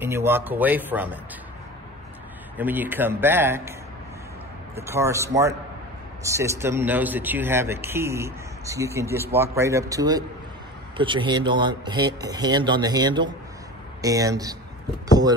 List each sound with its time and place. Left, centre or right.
0.0 s speech: centre
2.5 s speech: centre
4.7 s speech: centre